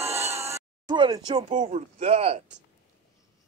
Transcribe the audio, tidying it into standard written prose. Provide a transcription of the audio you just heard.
Try to jump over that.